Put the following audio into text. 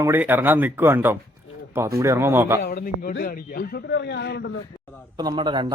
കൂടി ഇറങ്ങാൻ നിൽക്കുക കേട്ടോ. അപ്പൊ അതും കൂടി ഇറങ്ങാൻ നോക്കാം. അപ്പൊ നമ്മുടെ.